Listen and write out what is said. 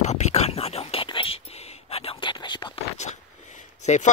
Papikan, nagyon kedves, nagyon kedves papóca. Szép.